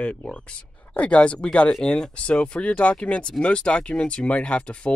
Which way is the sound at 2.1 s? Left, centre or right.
Left.